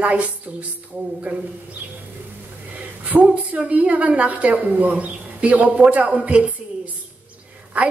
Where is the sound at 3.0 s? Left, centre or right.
Right.